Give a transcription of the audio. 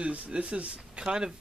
This is kind of